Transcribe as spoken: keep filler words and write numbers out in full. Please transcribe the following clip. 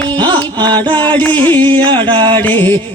ആ ആടാടി ആടാടി.